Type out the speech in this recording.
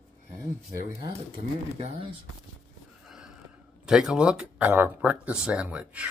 And there we have it. Come here, you guys. Take a look at our breakfast sandwich.